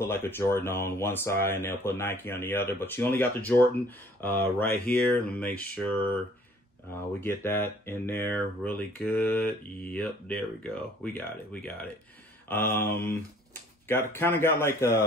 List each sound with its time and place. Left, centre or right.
0.0 s speech: centre
7.2 s speech: centre